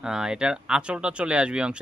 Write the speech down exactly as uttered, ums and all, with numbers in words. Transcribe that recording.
এটার আঁচলটা চলে আসবে অংশে।